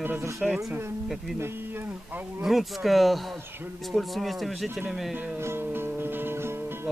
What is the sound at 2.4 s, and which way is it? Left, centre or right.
Speech, centre.